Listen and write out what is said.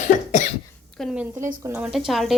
కొన్ని మెంతులు వేసుకున్నామంటే చాలా.